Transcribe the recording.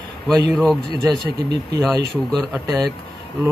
वही रोग जैसे कि BP, high sugar, attack,